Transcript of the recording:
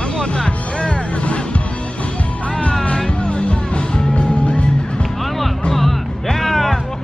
One more time. Yeah. Hi. One more, one more. Yeah.